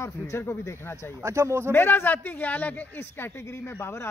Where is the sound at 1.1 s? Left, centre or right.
Right.